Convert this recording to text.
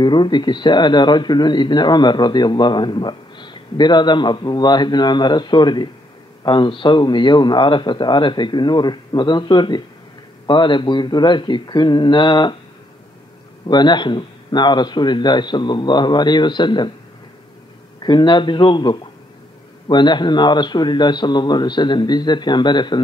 Buyururdu ki se'ale raculun İbni Ömer radıyallahu anhuma. Bir adam Abdullah İbni Ömer'e sordu. An savmi yevmi Arafete, Arefe günü oruç tutmadan sordu. Kale buyurdular ki künna ve nahnu ma'a Resulillah sallallahu aleyhi ve sellem. Künna biz olduk. Ve nahnu ma'a Resulillah sallallahu aleyhi ve sellem. Biz de Peygamber Efendimiz